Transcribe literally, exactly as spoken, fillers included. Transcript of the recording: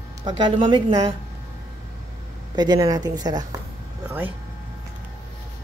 Pagka lumamig na, pwede na natin isara. Okay?